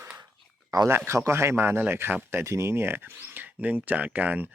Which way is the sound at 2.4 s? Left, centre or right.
Right.